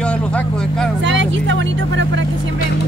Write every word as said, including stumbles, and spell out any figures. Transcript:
Yo los saco de cara. ¿Sabes? Aquí está bonito, pero para que siempre hay